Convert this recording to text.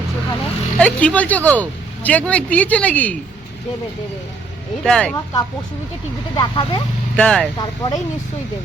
ওখানে। আরে কি বলছো গো, চেক মেক দিয়েছে নাকি? দেবে দেবে, এই তো। তাই? তোমার পশুবিকে টিভিতে দেখাবে। তাই? তারপরেই নিশ্চয়ই দেবে।